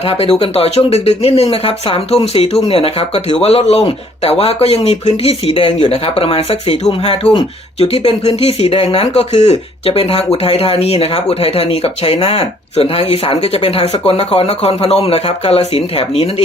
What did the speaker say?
ถ้าไปดูกันต่อช่วงดึกๆนิดนึงนะครับ3ทุ่ม4ทุ่มเนี่ยนะครับก็ถือว่าลดลง แต่ว่าก็ยังมีพื้นที่สีแดงอยู่นะครับประมาณสัก4ทุ่ม5ทุ่มจุดที่เป็นพื้นที่สีแดงนั้นก็คือจะเป็นทางอุทัยธานีนะครับอุทัยธานีกับชัยนาทส่วนทางอีสานก็จะเป็นทางสกลนครนครพนมนะครับกาฬสินธุ์แถบนี้นั่นเอง